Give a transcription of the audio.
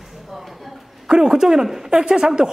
그리고 그쪽에는 액체 상태.